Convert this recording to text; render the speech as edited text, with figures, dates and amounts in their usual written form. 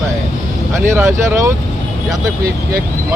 आहे. आणि राजा राऊत आता एक